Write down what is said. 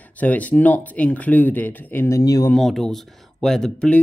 So it's not included in the newer models where the blue